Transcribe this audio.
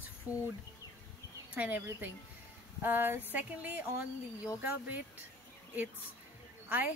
Food and everything. Secondly, on the yoga bit, I